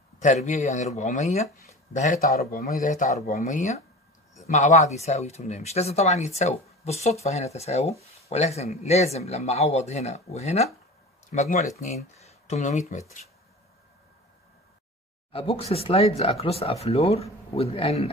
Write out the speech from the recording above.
تربيع يعني 400، ده هيقطع 400، ده هيقطع 400، مع بعض يساوي 800. مش لازم طبعا يتساووا، بالصدفة هنا تساووا، ولكن لازم لما أعوض هنا وهنا مجموع الاثنين 800 متر. A box slides across a floor with an